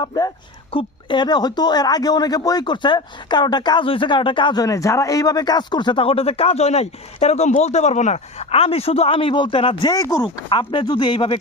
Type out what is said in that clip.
আপনি খুব এর হয়তো এর আগে অনেকে প্রয়োগ করছে, কারোটা কাজ হয়েছে, কারোটা কাজ হয় নাই। যারা এইভাবে কাজ করছে তাদের কাজ হয় নাই এরকম বলতে পারবো না আমি, শুধু আমি বলতে না, যেই করুক, আপনি যদি এইভাবে।